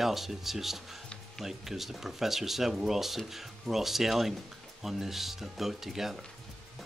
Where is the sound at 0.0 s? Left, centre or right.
Centre.